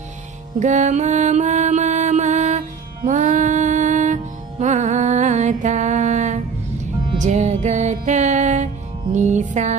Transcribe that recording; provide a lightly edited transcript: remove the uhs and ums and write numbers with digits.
ग म म म म म माता जगत निसा.